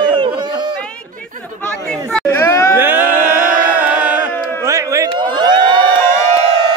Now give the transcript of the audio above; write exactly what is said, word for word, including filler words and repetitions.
Yeah! Wait, wait.